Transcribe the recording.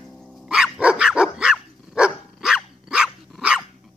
(no speech)